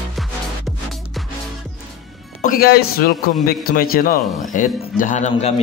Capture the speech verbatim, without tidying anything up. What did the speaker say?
Oke guys, welcome back to my channel at Jahanam Gaming.